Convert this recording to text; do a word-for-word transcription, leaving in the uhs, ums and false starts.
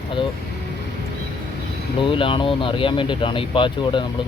അതോ ബ്ലൂവിലാണോ എന്ന് അറിയാൻ വേണ്ടിയിട്ടാണ് ഈ പാച്ച് കൂടെ നമ്മൾ.